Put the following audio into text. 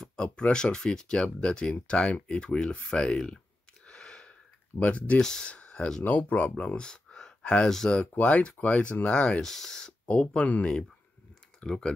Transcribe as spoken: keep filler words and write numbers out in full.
A pressure fit cap that in time it will fail. But this has no problems, has a quite, quite nice open nib. Look at